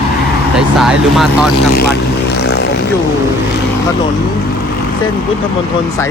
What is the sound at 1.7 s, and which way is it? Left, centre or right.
Vehicle, left.